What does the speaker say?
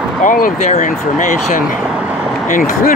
All of their information, including